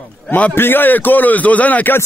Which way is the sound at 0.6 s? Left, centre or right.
Left.